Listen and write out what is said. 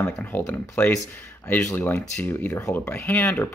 That can hold it in place. I usually like to either hold it by hand or